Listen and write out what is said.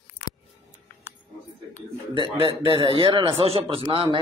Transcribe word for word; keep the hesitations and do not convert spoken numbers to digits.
No sé si quiere saber De, de, desde ayer a las ocho aproximadamente.